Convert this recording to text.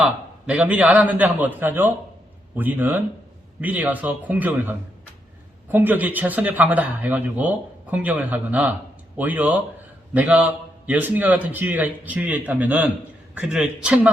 내가 미리 알았는데 하면 어떻게 하죠? 우리는 미리 가서 공격을 하는 거예요. 공격이 최선의 방어다 해가지고 공격을 하거나 오히려 내가 예수님과 같은 지위에 있다면은 그들을 책망.